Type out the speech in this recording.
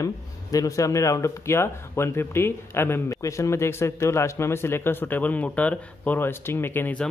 Then उसे हमने round up किया 150 mm में। क्वेश्चन में देख सकते हो लास्ट में हमें select suitable motor for hoisting mechanism.